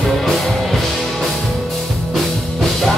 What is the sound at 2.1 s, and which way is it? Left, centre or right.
Music, centre.